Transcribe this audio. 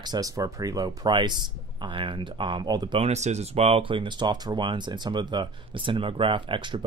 Access for a pretty low price, and all the bonuses as well, including the software ones and some of the Cinemagraph extra